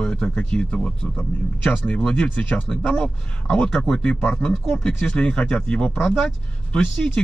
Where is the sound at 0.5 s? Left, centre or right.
Left.